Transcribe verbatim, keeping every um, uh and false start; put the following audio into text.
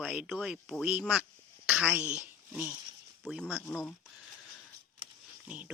วยด้วยปุ๋ยหมักไข่นี่ ปุ๋ยหมักนม นี่